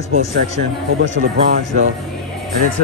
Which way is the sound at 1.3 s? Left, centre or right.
Right.